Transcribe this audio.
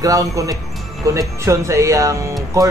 Ground connection sa iyang cord.